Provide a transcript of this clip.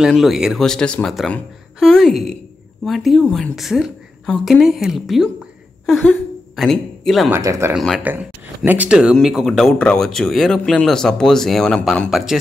ప్లేన్లో air hostess మాత్రం "Hi, what you want sir, how can I help you" అని ఇలా మాట్లాడతారనమాట. నెక్స్ట్ మీకు ఒక డౌట్ రావచ్చు, ఏరోప్లేన్లో సపోజ్ ఏమైనా మనం పర్చేస్